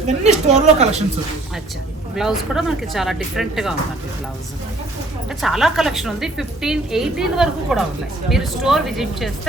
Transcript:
ఇవన్నీ స్టోర్లో కలెక్షన్స్. అచ్చా, బ్లౌజ్ కూడా మనకి చాలా డిఫరెంట్గా ఉందండి బ్లౌజ్. అంటే చాలా కలెక్షన్ ఉంది. 15, 18 వరకు కూడా ఉన్నాయి. మీరు స్టోర్ విజిట్ చేస్తే.